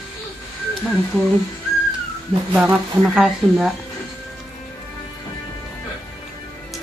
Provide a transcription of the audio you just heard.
Ya ampun, baik banget, terima kasih Mbak.